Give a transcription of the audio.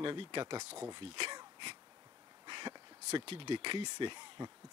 Une vie catastrophique. Ce qu'il décrit, c'est...